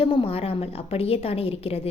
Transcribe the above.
மாறாமல் அப்படியே தானே இருக்கிறது.